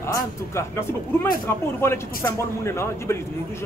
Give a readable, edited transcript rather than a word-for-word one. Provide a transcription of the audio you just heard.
En tout cas. Merci beaucoup. Udi mumanye drapeau udi buala tshitu symbole munene diba didi muntu.